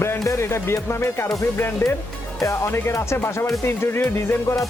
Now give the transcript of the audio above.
ব্র্যান্ডের, এটা ভিয়েতনামের কারোফি ব্র্যান্ডের। অনেকের আছে বাসা বাড়িতে ইন্টেরিয়র ডিজাইন করা।